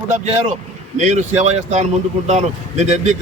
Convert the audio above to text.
చేయరు. నేను సేవ చేస్తాను, ముందుకుంటాను. నేను ఎన్ని.